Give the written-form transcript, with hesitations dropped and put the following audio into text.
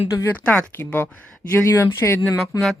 Do wiertarki, bo dzieliłem się jednym akumulatorem.